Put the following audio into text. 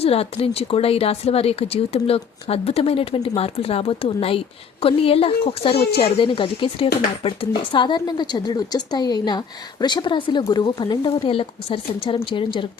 రాత్రి నుంచి కూడా ఈ రాశుల వారి యొక్క జీవితంలో అద్భుతమైనటువంటి మార్పులు రాబోతూ ఉన్నాయి. కొన్ని ఏళ్లకు ఒకసారి వచ్చే అరుదైన గజకేసరి యోగం ఏర్పడుతుంది. సాధారణంగా చంద్రుడు ఉచ్చస్థాయి అయిన వృషభ రాశిలో గురువు 12వ నెలలకు ఒకసారి సంచారం చేయడం జరుగుతుంది.